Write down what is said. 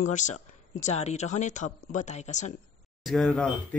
सङ्घर्ष जारी रहने थप बताएका छन्। गरेर।